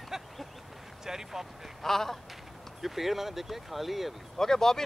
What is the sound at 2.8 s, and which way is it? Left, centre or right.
Speech, centre.